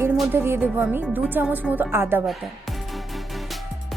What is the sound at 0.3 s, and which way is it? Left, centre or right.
Speech, right.